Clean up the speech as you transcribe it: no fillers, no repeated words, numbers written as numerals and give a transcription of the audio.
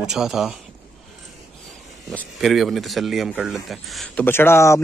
पूछा था, बस फिर भी अपनी तसल्ली हम कर लेते हैं। तो बछड़ा।